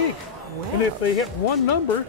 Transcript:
And if they hit one number,